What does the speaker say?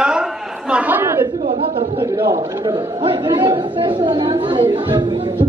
まあ、ハンドですぐ分かったんだけど、はい、 I have a special announcement.